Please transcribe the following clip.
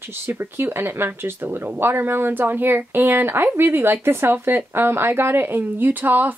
Which is super cute, and it matches the little watermelons on here. And I really like this outfit. I got it in Utah.